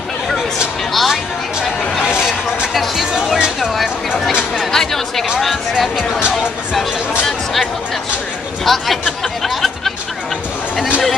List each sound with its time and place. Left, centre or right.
0.9 s speech: centre
2.0 s a sound: right
2.7 s speech: centre
3.3 s speech: centre
4.7 s speech: centre
5.4 s speech: centre
8.7 s speech: centre
9.2 s a sound: centre